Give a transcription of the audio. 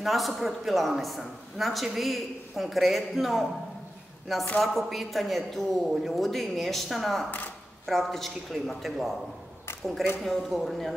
Nasuprot pilane sam. Znači vi konkretno na svako pitanje tu ljudi i mještana praktički klimate glavom. Konkretni odgovor.